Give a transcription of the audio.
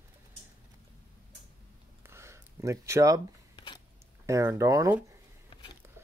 Nick Chubb, Aaron Donald.